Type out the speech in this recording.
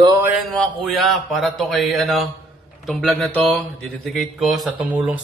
So ayan mga kuya, para to kay ano, itong vlog na to, didedicate ko sa tumulong.